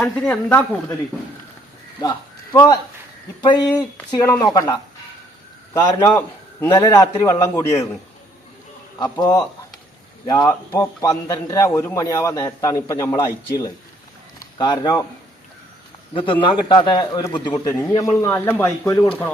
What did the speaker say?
എന്താ കൂടുതൽ? ഇപ്പൊ ഈ ക്ഷീണം നോക്കണ്ട, കാരണം ഇന്നലെ രാത്രി വെള്ളം കൂടിയായിരുന്നു. അപ്പോൾ ഇപ്പോൾ 12:30 1 മണിയാവാൻ നേരത്താണ് ഇപ്പം നമ്മൾ അയച്ചുള്ളത്. കാരണം ഇത് തിന്നാൻ കിട്ടാത്ത ഒരു ബുദ്ധിമുട്ട്. ഇനി നമ്മൾ നല്ല വൈക്കോല് കൊടുക്കണം.